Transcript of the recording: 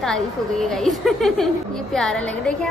तारीफ हो गई है गाइस। ये प्यारा लगे, देखिए।